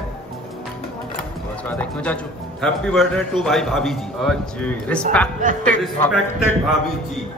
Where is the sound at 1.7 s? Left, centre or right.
Centre.